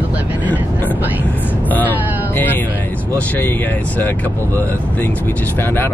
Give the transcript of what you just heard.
Living in at this point. Anyways, we'll show you guys a couple of the things we just found out.